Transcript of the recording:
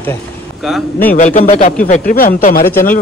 का? नहीं, welcome back आपकी फैक्ट्री पे। हम तो हमारे चैनल।